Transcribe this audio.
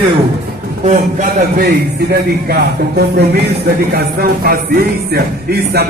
Por cada vez se dedicar com compromisso, dedicação, paciência e sabedoria.